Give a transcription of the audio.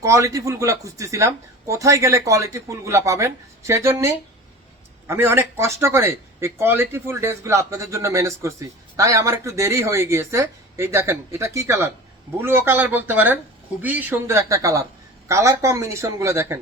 Quality ফুলগুলো খুঁজতেছিলাম, কোথায় গেলে কোয়ালিটি ফুলগুলো পাবেন, সেজন্যই আমি অনেক কষ্ট করে এই কোয়ালিটি ফুল ড্রেসগুলো আপনাদের জন্য ম্যানেজ করছি, তাই আমার একটু দেরি হয়ে গিয়েছে। এই দেখেন, এটা কি colour? Blue colour বলতে পারেন, খুবই সুন্দর একটা colour. Colour combination গুলো দেখেন।